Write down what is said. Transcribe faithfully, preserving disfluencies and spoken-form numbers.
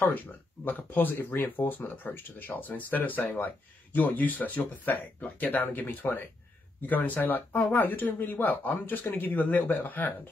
Encouragement, like a positive reinforcement approach to the child. So instead of saying like, you're useless, you're pathetic, like get down and give me twenty, you go in and say like, oh wow, you're doing really well. I'm just gonna give you a little bit of a hand.